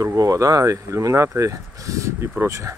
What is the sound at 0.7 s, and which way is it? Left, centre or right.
Speech, right.